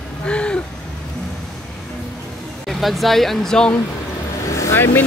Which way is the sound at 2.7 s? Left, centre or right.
Centre.